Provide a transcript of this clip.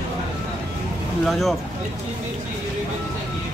लाजवाब।